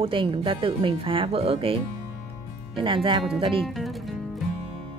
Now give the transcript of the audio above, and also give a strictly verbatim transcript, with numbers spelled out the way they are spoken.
Vô tình chúng ta tự mình phá vỡ cái cái làn da của chúng ta đi.